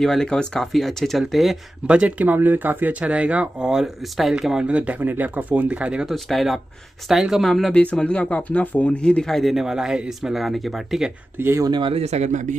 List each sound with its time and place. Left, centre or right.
0.0 s speech: centre
0.7 s speech: centre
1.9 s speech: right
3.0 s speech: right
3.7 s speech: centre
5.0 s speech: right
6.0 s speech: centre
7.4 s speech: centre
7.7 s speech: left
9.2 s speech: centre
9.6 s speech: centre
11.4 s speech: right